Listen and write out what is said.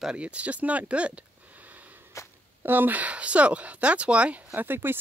It's just not good. So that's why I think we